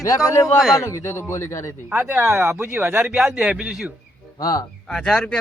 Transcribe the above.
મેં પેલે બાબાનું કીધું તો બોલી કરી હતી. હા, તે આબુજી 1000 રૂપિયા આલ દે, બીજું શું? હા. 1000 રૂપિયા.